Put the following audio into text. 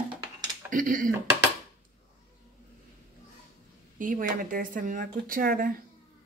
Y voy a meter esta misma cuchara.